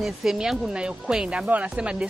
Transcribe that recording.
Sehemu yangu ninayokwenda ambayo wanasema.